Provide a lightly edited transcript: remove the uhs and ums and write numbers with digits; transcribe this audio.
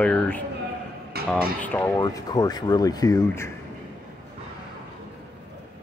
Players. Star Wars, of course, really huge.